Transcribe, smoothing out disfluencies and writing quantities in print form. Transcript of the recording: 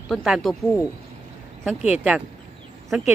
ต้นตาลตัวผู้ สังเกต